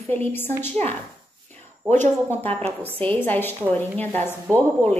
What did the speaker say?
Felipe Santiago. Hoje eu vou contar para vocês a historinha das borboletas.